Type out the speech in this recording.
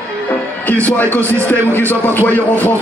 Qu'il soit Écosystème ou qu'il soit partout ailleurs en France.